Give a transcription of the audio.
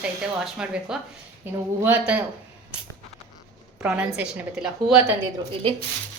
ಐತೆ, ವಾಶ್ ಮಾಡಬೇಕು. ಇನ್ನು ಹೂವು ಪ್ರೊನೌನ್ಸೇಷನ್ ಗೊತ್ತಿಲ್ಲ. ಹೂವು ತಂದಿದ್ರು ಇಲ್ಲಿ.